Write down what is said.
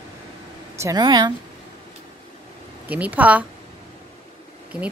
Turn around. Give me paw. Give me.